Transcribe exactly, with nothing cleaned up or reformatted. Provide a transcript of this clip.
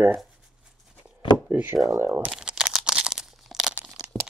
Pretty sure on that one.